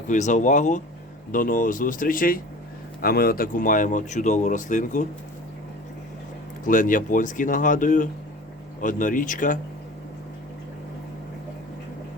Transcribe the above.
Дякую за увагу. До нових зустрічей. А ми отаку маємо чудову рослинку. Клен японський, нагадую. Однорічка.